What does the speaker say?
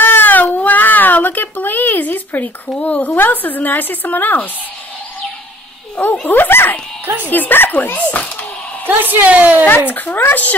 Oh, wow. Look at Blaze. He's pretty cool. Who else is in there? I see someone else. Oh, who is that? Crusher. He's backwards. Crusher. That's Crusher.